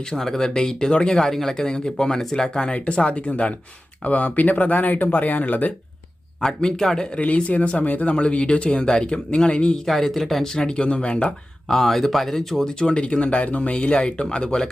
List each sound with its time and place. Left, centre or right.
0.1 s speech: centre
1.1 s speech: centre
1.6 s speech: centre
2.7 s speech: left
6.4 s speech: centre
7.2 s speech: left
8.1 s speech: left
9.7 s speech: centre; by 11.3 s left
11.7 s speech: centre
12.6 s speech: centre
13.0 s speech: left